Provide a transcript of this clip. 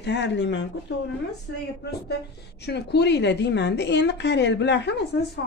Tayyorlayman-ku, to'g'rimi? Sizlarga просто shuni ko'ringlar deymanda. Endi qaranglar, bular hammasini.